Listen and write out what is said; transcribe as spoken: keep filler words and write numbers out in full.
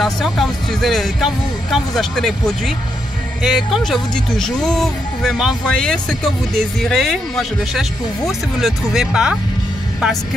Attention quand vous utilisez les, quand vous, quand vous achetez les produits. Et comme je vous dis toujours, vous pouvez m'envoyer ce que vous désirez. Moi, je le cherche pour vous si vous ne le trouvez pas. Parce que